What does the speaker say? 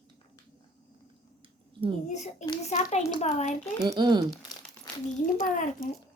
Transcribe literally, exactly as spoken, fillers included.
இது ச- இது சாப்பிட்டா இனிப்பாவா இருக்கு? ம் ம். இது இனிப்பாக தான் இருக்கும்.